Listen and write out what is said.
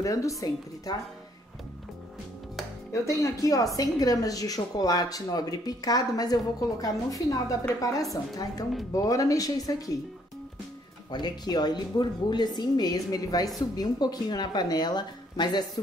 Misturando sempre, tá? Eu tenho aqui, ó, 100 gramas de chocolate nobre picado, mas eu vou colocar no final da preparação, tá? Então, bora mexer isso aqui. Olha aqui, ó, ele borbulha assim mesmo, ele vai subir um pouquinho na panela, mas é